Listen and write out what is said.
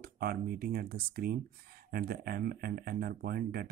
Are meeting at the screen and the M and N are point that.